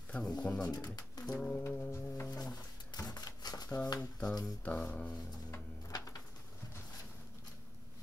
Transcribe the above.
多分こんなんだよね。ポローン。タンタンタン。